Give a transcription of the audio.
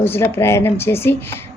రోజుల ప్రయాణం చేసి.